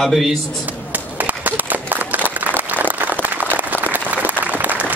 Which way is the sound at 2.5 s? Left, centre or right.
Right.